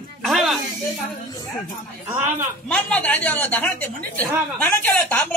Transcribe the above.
ஆமா. மன்மத ராஜா தகனத்தை முன்னிட்டு நமக்கெல்லாம் தாம்பூலம்.